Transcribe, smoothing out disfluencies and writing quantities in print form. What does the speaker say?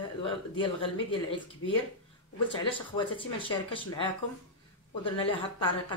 ديال الغلمي ديال العيد الكبير، وقلت علاش اخواتاتي ما نشاركش معاكم، ودرنا لها الطريقة.